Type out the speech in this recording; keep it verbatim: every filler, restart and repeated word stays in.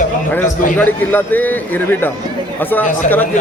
आणि दुर्गाडी किल्ला ते इरविटा असा अकरा.